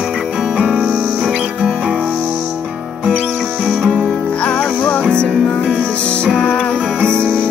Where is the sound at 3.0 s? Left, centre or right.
Right.